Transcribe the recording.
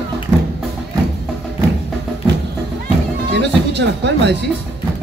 ¿Que no se escuchan las palmas, decís?